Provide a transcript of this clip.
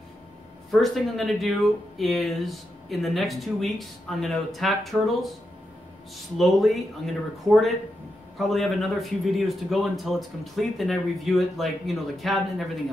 First thing I'm going to do is, in the next 2 weeks, I'm going to attack Turtles slowly. I'm going to record it. Probably have another few videos to go until it's complete. Then I review it, like, you know, the cabinet and everything else.